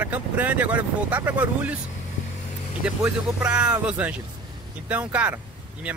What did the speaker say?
Campo Grande, agora eu vou voltar para Guarulhos e depois eu vou para Los Angeles. Então, cara, e minha